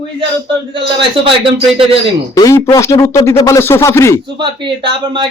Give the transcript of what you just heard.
কুইজের উত্তর দিতে পারলে ভাই সোফা একদম ফ্রিতে দিয়ে দিমু। এই প্রশ্নের উত্তর দিতে পারলে sofa free. Sofa free, তারপর।